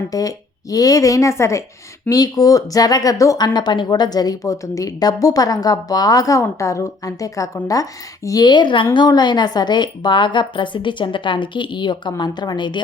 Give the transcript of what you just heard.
అంటే ఏదైనా సరే మీకు జరగదు అన్న పని కూడా జరిగిపోతుంది. డబ్బు పరంగా బాగా ఉంటారు. అంతేకాకుండా ఏ రంగంలో అయినా సరే బాగా ప్రసిద్ధి చెందటానికి ఈ యొక్క మంత్రం అనేది.